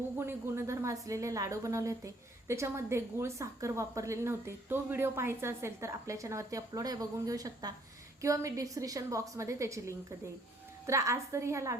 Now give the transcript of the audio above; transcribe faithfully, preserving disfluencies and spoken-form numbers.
बहुगुणी गुणधर्म असलेले लाडू बनवले होते, त्याच्यामध्ये गूळ साखर वापरलेले नव्हते. तो व्हिडिओ पाहायचा असेल तर आपल्या चॅनलवरती अपलोड आहे, बघून घेऊ शकता किंवा मी डिस्क्रिप्शन बॉक्समध्ये त्याची लिंक देईल. तर आज तरी ह्या लाडू.